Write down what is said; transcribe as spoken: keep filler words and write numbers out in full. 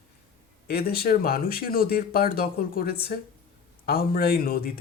এদেশের মানুষই নদীর পাড় দখল করেছে, আমরাই নদীতে।